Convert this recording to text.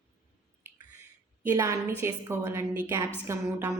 ఇలా అన్నీ చేసుకోవాలండి. క్యాప్సికము,